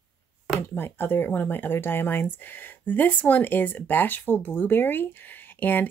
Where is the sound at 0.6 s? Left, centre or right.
Left.